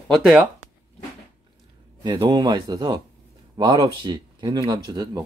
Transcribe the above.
어때요? 네, 너무 맛있어서 말없이 개눈 감추듯 먹.